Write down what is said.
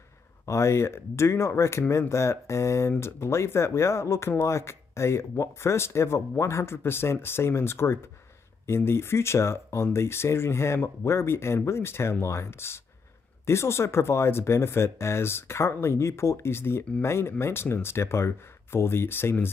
I do not recommend that and believe that we are looking like a first ever 100% Siemens group in the future on the Sandringham, Werribee and Williamstown lines. This also provides a benefit as currently Newport is the main maintenance depot for the Siemens.